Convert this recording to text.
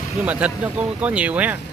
Nhưng mà thịt nó có nhiều ha.